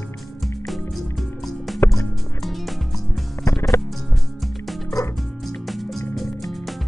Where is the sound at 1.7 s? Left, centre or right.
Left.